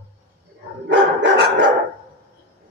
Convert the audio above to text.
(no speech)